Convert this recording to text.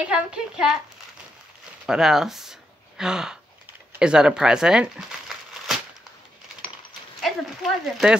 I have a Kit Kat. What else? Is that a present? It's a present.